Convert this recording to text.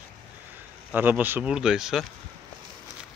Arabası buradaysa.